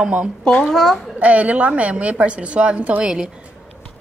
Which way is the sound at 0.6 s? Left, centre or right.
Centre.